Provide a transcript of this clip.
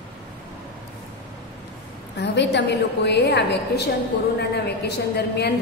હવે તમે લોકોએ આ વેકેશન, કોરોનાના વેકેશન દરમિયાન.